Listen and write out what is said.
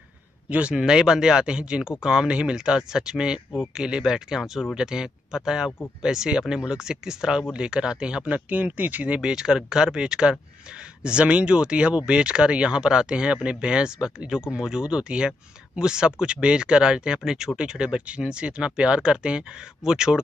जो नए बंदे आते हैं जिनको काम नहीं मिलता, सच में वो अकेले बैठ के आंसू रो जाते हैं। पता है आपको पैसे अपने मुल्क से किस तरह वो लेकर आते हैं, अपना कीमती चीज़ें बेचकर, घर बेचकर, ज़मीन जो होती है वो बेचकर यहाँ पर आते हैं। अपने भैंस बकरी जो को मौजूद होती है वो सब कुछ बेच कर आ जाते हैं। अपने छोटे छोटे बच्चे जिनसे इतना प्यार करते हैं वो छोड़।